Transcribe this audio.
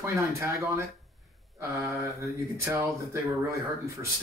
29 tag on it. You could tell that they were really hurting for